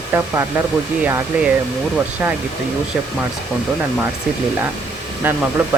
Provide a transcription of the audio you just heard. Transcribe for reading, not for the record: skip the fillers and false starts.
ಪಾರ್ಲರ್ಗೆ ಹೋಗಿ ಆಗಲೇ 3 ವರ್ಷ ಆಗಿತ್ತು ಯು ಶೇಪ್ ಮಾಡಿಸ್ಕೊಂಡು. ನಾನು ಮಾಡಿಸಿರ್ಲಿಲ್ಲ. ನನ್ನ ಮಗಳು.